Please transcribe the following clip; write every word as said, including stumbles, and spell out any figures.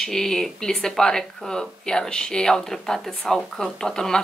Și li se pare că iarăși ei au dreptate sau că toată lumea.